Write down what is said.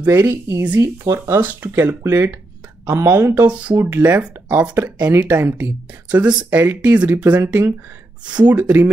Very easy for us to calculate amount of food left after any time t. So this LT is representing food.